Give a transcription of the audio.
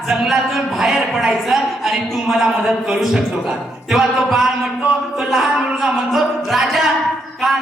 जंगलातून बाहेर पडायचं आणि तू मला मदत करू शकतो का? तेव्हा तो बाळ म्हणतो, तो लहान मुलगा म्हणतो, राजा का?